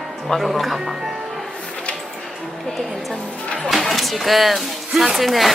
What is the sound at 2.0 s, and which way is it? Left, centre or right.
Music, centre.